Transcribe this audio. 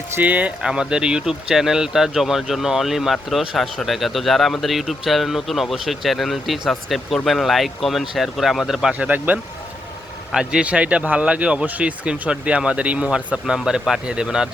আমাদের ইউটিউব চ্যানেলটা জমার জন্য অনলি মাত্র 700 টাকা। তো যারা আমাদের ইউটিউব চ্যানেল নতুন, অবশ্যই চ্যানেলটি সাবস্ক্রাইব করবেন, like, comment, share করে আমাদের পাশে থাকবেন। আর যে শাড়িটা ভাল লাগে অবশ্যই স্ক্রিনশট দিয়ে আমাদের ইমো হোয়াটসঅ্যাপ নাম্বারে পাঠিয়ে দেবেন। আর